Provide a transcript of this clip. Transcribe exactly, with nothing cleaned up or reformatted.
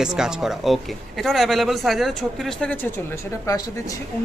কাজ করা। ওকে, এটার অ্যাভেলেবল সাইজ আছে ছত্রিশ থেকে ছেচল্লিশ। এটা প্রাইসটা দিচ্ছি।